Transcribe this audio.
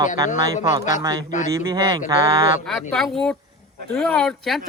พ้อกันใหม่ พ้อกันใหม่ อยู่ดีมีแฮงครับ ตองอูถือเอาแขน